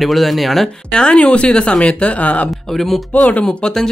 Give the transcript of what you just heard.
അടിപൊളി തന്നെയാണ്. ഞാൻ യൂസ് ചെയ്ത സമയത്ത് ഒരു 30 തൊട്ട് 35.